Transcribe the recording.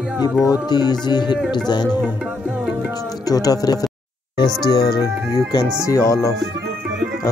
ये बहुत ही easy hit design है, छोटा frame. Yes dear, you can see all of.